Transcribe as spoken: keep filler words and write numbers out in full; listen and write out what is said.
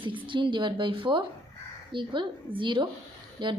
Sixteen divide by four equal zero.